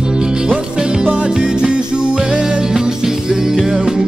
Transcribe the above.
Você pode de joelhos dizer que é o